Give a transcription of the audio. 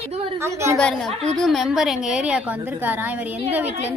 இங்க பாருங்க, புது மெம்பர் எங்க ஏரியாவுக்கு வந்திருக்காராம். இவர் எந்த வீட்ல இருந்து?